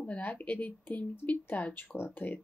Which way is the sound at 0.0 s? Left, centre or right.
Left.